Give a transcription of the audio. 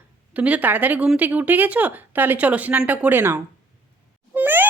তুমি তো তাড়াতাড়ি ঘুম থেকে উঠে গেছো, তাহলে চলো স্নানটা করে নাও। মা।